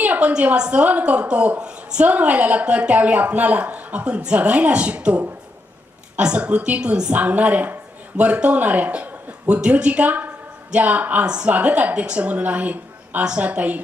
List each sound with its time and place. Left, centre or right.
0.0 s a woman's voice: right